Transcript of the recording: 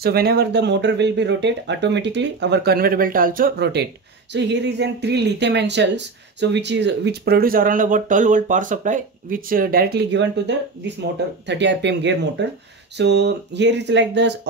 So whenever the motor will be rotate, automatically our conveyor belt also rotate. So here is an 3 lithium ion cells, so which produce around about 12 volt power supply, which directly given to the this motor, 30 rpm gear motor. So here is like the